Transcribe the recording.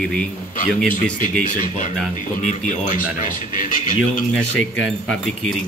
Hearing, yung investigation po ng Committee on yung second public hearing.